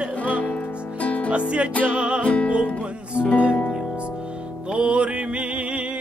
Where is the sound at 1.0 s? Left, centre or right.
Left.